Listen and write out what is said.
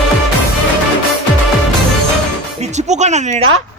పిచ్చి పుక్కనా నేడా?